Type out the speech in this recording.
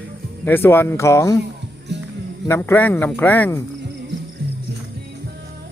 ในส่วนของ น้ำแคร่งน้ำแคร่ง